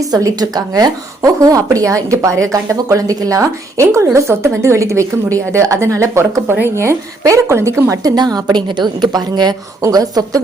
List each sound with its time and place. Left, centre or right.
0.0 s a woman's voice: right
8.1 s a woman's voice: right
9.8 s a woman's voice: right